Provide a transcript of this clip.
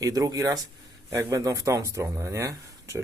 I drugi raz, jak będą w tą stronę, nie? Czyli